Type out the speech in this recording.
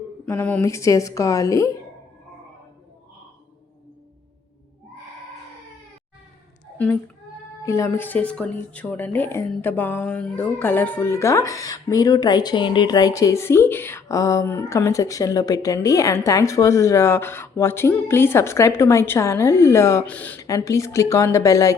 మనము మిక్స్ చేసుకోవాలి. ఇలా మిక్స్ చేసుకొని చూడండి ఎంత బాగుందో కలర్ఫుల్గా. మీరు ట్రై చేయండి. ట్రై చేసి కమెంట్ సెక్షన్లో పెట్టండి. And thanks for watching. Please subscribe to my channel and please click on the bell icon.